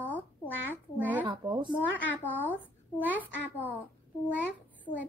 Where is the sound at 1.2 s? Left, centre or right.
Right.